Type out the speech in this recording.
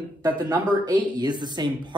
That the number 80 is the same